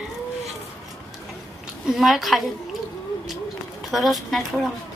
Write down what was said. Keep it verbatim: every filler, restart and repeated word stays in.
मैं खा जाए थोड़ा सा नहीं थोड़ा।